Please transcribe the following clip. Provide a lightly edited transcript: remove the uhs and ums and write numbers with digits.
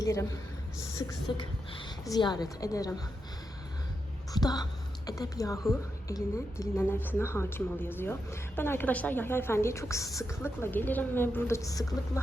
Gelirim. Sık sık ziyaret ederim. Burada edep yahu eline diline nefsine hakim ol yazıyor. Ben arkadaşlar Yahya Efendi'ye çok sıklıkla gelirim ve burada sıklıkla.